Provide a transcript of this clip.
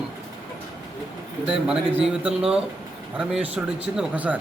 అంటే మనకి జీవితంలో పరమేశ్వరుడు ఇచ్చింది ఒకసారి.